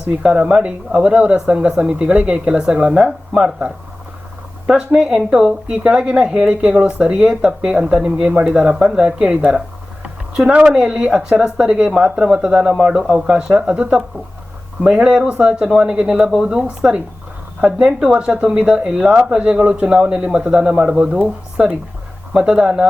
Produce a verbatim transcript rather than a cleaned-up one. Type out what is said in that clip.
ಸ್ವೀಕಾರ ಮಾಡಿ ಅವರವರ ಸಂಘ ಸಮಿತಿಗಳಿಗೆ ಕೆಲಸಗಳನ್ನು ಮಾಡ್ತಾರೆ. ಪ್ರಶ್ನೆ ಎಂಟು, ಈ ಕೆಳಗಿನ ಹೇಳಿಕೆಗಳು ಸರಿಯೇ ತಪ್ಪೇ ಅಂತ ನಿಮ್ಗೆ ಏನು ಮಾಡಿದಾರಪ್ಪ ಅಂದ್ರೆ ಕೇಳಿದಾರ. ಚುನಾವಣೆಯಲ್ಲಿ ಅಕ್ಷರಸ್ಥರಿಗೆ ಮಾತ್ರ ಮತದಾನ ಮಾಡೋ ಅವಕಾಶ, ಅದು ತಪ್ಪು. ಮಹಿಳೆಯರು ಸಹ ಚುನಾವಣೆಗೆ ನಿಲ್ಲಬಹುದು, ಸರಿ. ಹದಿನೆಂಟು ವರ್ಷ ತುಂಬಿದ ಎಲ್ಲ ಪ್ರಜೆಗಳು ಚುನಾವಣೆಯಲ್ಲಿ ಮತದಾನ ಮಾಡಬಹುದು, ಸರಿ. ಮತದಾನ.